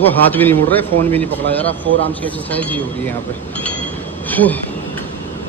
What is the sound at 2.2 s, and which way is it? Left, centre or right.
Speech, centre.